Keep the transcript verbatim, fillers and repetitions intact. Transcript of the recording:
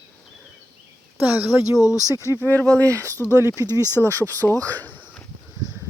Так, гладіолуси кріп вирвали, в стодолі підвісила, щоб сох.